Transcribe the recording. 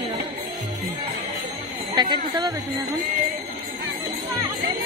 Packet কোথায় পাবে তুমি এখন?